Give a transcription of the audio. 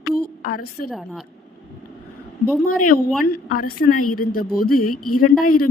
II அரசரானார். பொமாரே 1 அரசனாய் இருந்தபோது 2000.